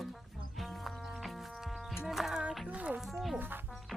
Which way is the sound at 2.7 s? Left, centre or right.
Right.